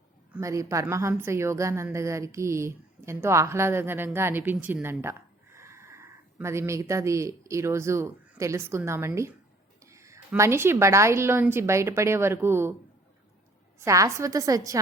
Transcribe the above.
మరి పరమహంస యోగానంద గారికి ఎంతో ఆహ్లాదకరంగా అనిపించిందంట. మరి మిగతాది ఈరోజు తెలుసుకుందామండి. మనిషి బడాయిల్లోంచి బయటపడే వరకు శాశ్వత.